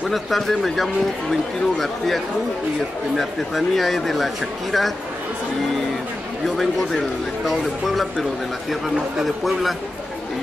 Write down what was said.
Buenas tardes, me llamo Juventino García Cruz y mi artesanía es de la Chaquira y yo vengo del estado de Puebla, pero de la Sierra Norte de Puebla. Y